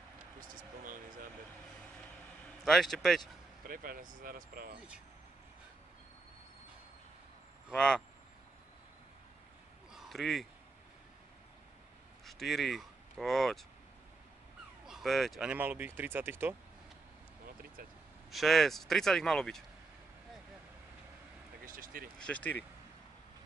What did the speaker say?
Pusti spomalený záber. Daj ešte 5. Prepáč, ja som sa zarozprával. 2. 3. 4. Poď. 5. A nemalo by ich 30 týchto? No, 30. 6. 30 ich malo byť. Tak ešte 4. Ešte 4.